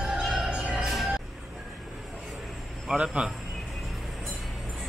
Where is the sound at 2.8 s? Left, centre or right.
Centre.